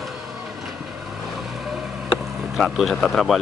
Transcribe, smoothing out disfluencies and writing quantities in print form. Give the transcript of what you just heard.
O trator já está trabalhando.